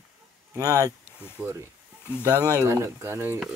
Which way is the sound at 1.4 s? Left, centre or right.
Right.